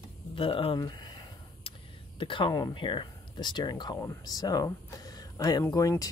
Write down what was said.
The column here, the steering column. So I am going to